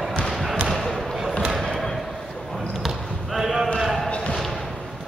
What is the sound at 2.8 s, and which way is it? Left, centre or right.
Basketball bounce, centre.